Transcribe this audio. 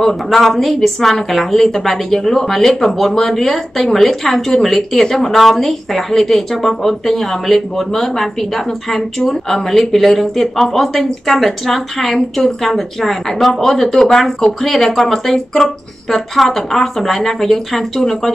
នម្ដបនេះវាស្មើនឹងកន្លះលីត្រតម្លៃដែលយើងលក់1លីត្រ90000រៀលទិញ1លីត្រថែមជូន1លីត្រទៀតអញ្ចឹងម្ដបនេះកន្លះលីត្រទេអញ្ចឹងបងប្អូនទិញ1លីត្រ90000បាន2ដបនឹងថែមជូន1លីត្រពីលើនឹងទៀតបងប្អូនទិញកាន់តែច្រើនថែមជូនកាន់តែច្រើនហើយបងប្អូនទទួលបានគ្រប់គ្នាដែលគាត់មកទិញគ្រប់ផលិតផលទាំងអស់តម្លៃណាក៏យើងថែមជូនដល់គាត់។